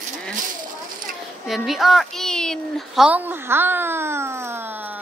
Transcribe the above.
Then we are in Hong Hom.